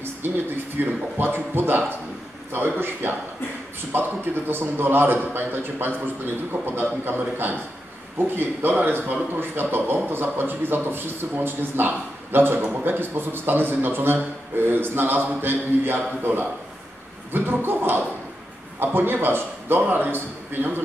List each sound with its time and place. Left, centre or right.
0.2 s a man's voice: right